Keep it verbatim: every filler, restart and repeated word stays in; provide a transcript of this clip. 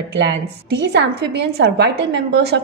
Wetlands. These amphibians are vital members of